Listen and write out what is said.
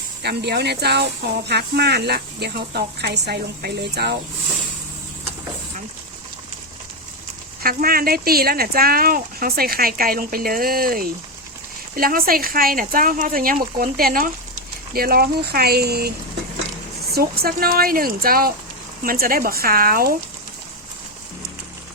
กำเดียวเนี่ยเจ้า พอผักม่านละ เดี๋ยวเฮาตอกไข่ใส่ลงไปเลยเจ้า ผักม่านได้ตี้แล้วนะเจ้า เฮาใส่ไข่ไก่ลงไปเลย เวลาเฮาใส่ไข่นะเจ้า เฮาจะยังบ่ก๋นเตื้อเนาะ เดี๋ยวรอหื้อไข่สุกสักหน้อยนึ่งเจ้า มันจะได้บ่คาว